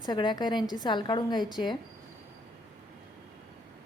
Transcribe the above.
सगळ्या कैऱ्यांची साल काढून घ्यायची आहे.